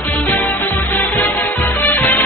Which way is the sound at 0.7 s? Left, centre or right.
Left.